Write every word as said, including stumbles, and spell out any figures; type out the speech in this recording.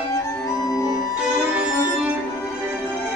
(no speech)